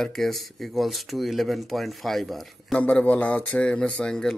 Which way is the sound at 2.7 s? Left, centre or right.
Left.